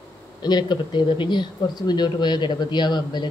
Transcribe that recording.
അങ്ങനെയൊക്കെ പ്രത്യേകത. പിന്നെ കുറച്ച് മുന്നോട്ട് പോയാൽ ഗണപതിയാവ് അമ്പലം.